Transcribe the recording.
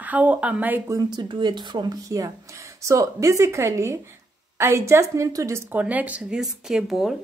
How am I going to do it from here? So basically, I just need to disconnect this cable.